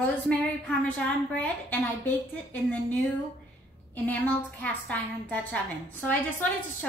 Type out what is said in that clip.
Rosemary Parmesan bread, and I baked it in the new enameled cast iron Dutch oven. So I just wanted to show